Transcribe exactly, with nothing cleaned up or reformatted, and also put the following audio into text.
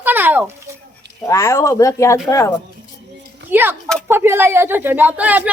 કોણ આવ્યો? આવ્યો હો, બધા ક્યાં ખરા હવે. યા અફવા ફેલાઈ છો જણાવતો એટલે.